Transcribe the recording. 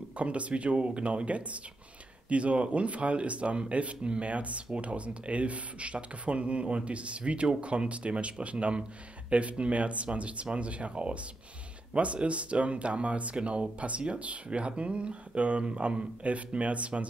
Kommt das Video genau jetzt? Dieser Unfall ist am 11. März 2011 stattgefunden und dieses Video kommt dementsprechend am 11. März 2020 heraus. Was ist damals genau passiert? Wir hatten am 11. März